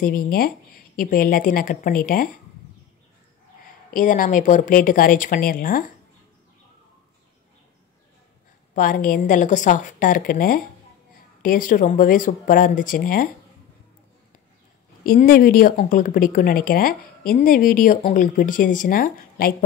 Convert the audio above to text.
செய்வீங்க. இப்போ எல்லாத்தையும் நான் கட் பண்ணிட்டேன். இதை நாம் இப்போ ஒரு பிளேட்டுக்கு அரேஞ்ச் பண்ணிடலாம். பாருங்கள் எந்த அளவுக்கு சாஃப்டாக இருக்குன்னு. டேஸ்ட்டு ரொம்பவே சூப்பராக இருந்துச்சுங்க. இந்த வீடியோ உங்களுக்கு பிடிக்கும்னு நினைக்கிறேன். இந்த வீடியோ உங்களுக்கு பிடிச்சிருந்துச்சுன்னா லைக்.